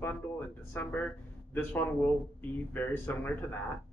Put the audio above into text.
bundle in December. This one will be very similar to that.